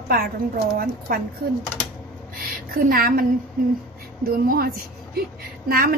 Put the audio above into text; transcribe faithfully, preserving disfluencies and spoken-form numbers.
ปลาร้อนๆควันขึ้น คือน้ำมัน ดูหม้อสิ น้ำมัน